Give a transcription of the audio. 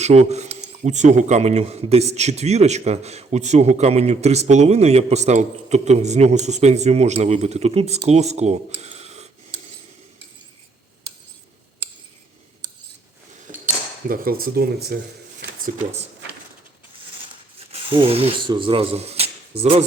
Якщо у цього каменю десь четвірочка, у цього каменю 3,5 я б поставив, тобто з нього суспензію можна вибити, то тут скло-скло. Да, халцедони це клас. О, ну все, зразу. Зразу.